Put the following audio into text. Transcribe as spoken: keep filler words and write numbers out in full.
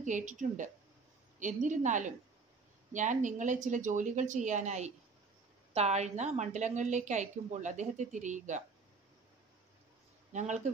കേട്ടിട്ടുണ്ട്. എന്നിരുന്നാലും, ഞാൻ നിങ്ങളെ ചില ജോലികൾ ചെയ്യാനായി താഴ്ന്ന മണ്ഡലങ്ങളിലേക്ക് അയക്കുമ്പോൾ അദ്ദേഹത്തെ തിരയുക. ഞങ്ങൾക്ക്.